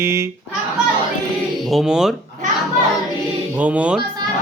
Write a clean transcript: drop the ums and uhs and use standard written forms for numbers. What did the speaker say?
ভোমর, ভোমর।